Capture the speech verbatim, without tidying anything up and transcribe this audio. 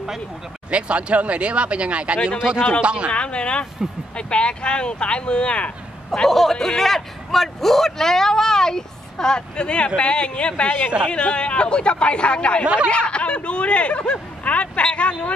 เล็กสอนเชิงหน่อยดิว่าเป็นยังไงการยิงลูกโทษที่ถูกต้องอ่ะ น้ำเลยนะ ไอ้แปรข้างซ้ายมืออ่ะ โอ้โหทุเรศมันพูดแล้วว่าไอ้สัตว์ เนี่ยแปรอย่างเงี้ยแปรอย่างนี้เลย แล้วกูจะไปทางไหนวะเนี่ย เอาดูดิอาร์ตแปรข้างนู้น